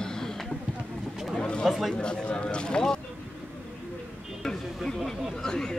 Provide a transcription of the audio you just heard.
أصلي.